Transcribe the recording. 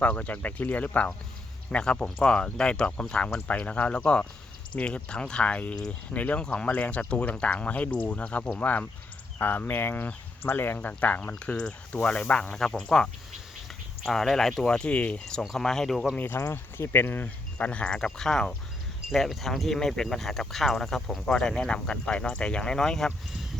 ปล่าเกิดจากแบคทีเรียหรือเปล่า นะครับ ผมก็ได้ตอบคำถามกันไปนะครับ แล้วก็ มีทั้งถ่ายในเรื่องของแมลงศัตรูต่างๆ มาให้ดูนะครับ ผมว่า แมลงต่างๆ มันคือตัวอะไรบ้างนะครับ ผมก็ หลายๆตัวที่ส่งเข้ามาให้ดูก็มีทั้งที่เป็นปัญหากับข้าว และทั้งที่ไม่เป็นปัญหากับข้าวนะครับ ผมก็ได้แนะนำกันไปเนาะแต่อย่างน้อยๆครับ